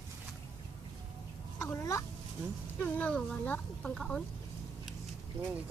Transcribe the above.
Ako lula. Hmm? Ano nga wala pangkaon? Yung.